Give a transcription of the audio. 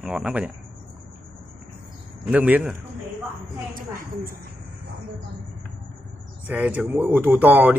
Ngon lắm cả nhà. Nước miếng rồi. Xe chở mỗi ô tô to đi.